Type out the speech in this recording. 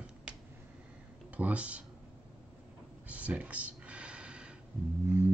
Plus 6.